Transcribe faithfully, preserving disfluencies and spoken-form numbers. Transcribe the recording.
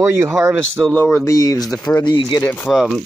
More you harvest the lower leaves, the further you get it from